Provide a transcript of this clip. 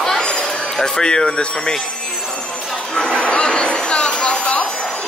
That's for you and this for me. Oh, this is a boko.